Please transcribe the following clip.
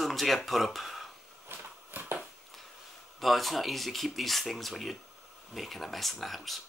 Them to get put up. But it's not easy to keep these things when you're making a mess in the house.